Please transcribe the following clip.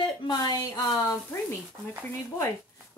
My preemie boy.